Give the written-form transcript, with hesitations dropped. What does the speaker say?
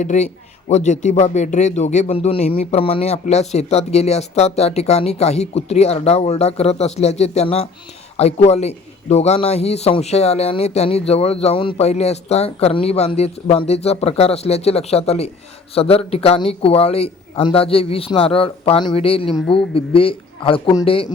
बेडरे व ज्योतिबा बेडरे दोघे बंधू नेहमीप्रमाणे आपल्या शेतात गेले असता त्या ठिकाणी काही कुत्री आरडाओरडा करत असल्याचे त्यांना ऐकू आले. दोघांनाही संशय आल्याने त्यांनी जवळ जाऊन पाहिले असता करणी बांधेचा प्रकार असल्याचे लक्षात आले. सदर ठिकाणी कुवाळे, अंदाजे 20 नारळ, पानविडे, लिंबू, बिब्बे, हळकुंडे.